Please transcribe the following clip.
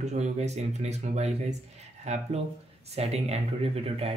To show you guys Infinix mobile guys AppLock setting and today video.